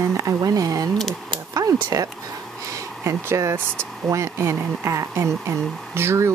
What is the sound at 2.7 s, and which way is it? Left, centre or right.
Speech, right.